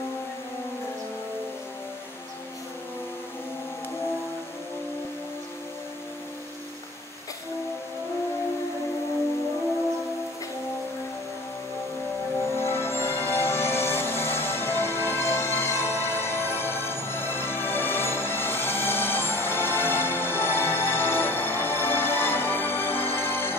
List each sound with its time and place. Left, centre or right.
12.4 s music: left